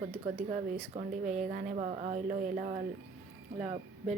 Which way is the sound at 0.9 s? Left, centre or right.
Right.